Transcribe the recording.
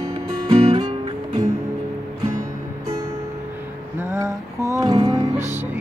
Na ako'y.